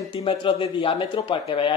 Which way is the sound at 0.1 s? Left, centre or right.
Left.